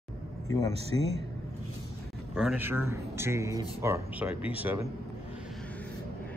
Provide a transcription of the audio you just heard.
UMC Burnisher B7.